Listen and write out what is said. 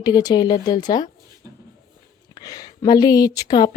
చేయలేదు తెలుసా. మళ్ళీ ఈచ్ కాపీ.